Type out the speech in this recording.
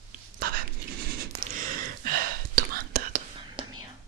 Vabbè, domanda, domanda mia.